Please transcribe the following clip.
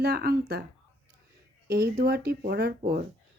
আনতা। এই দোয়াটি পড়ার পর।